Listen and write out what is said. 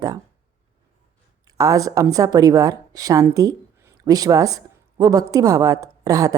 आज आमचा परिवार शांती, विश्वास व भक्तिभावात राहत.